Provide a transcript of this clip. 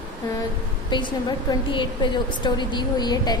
Page number 28 पे जो story दी हुई है।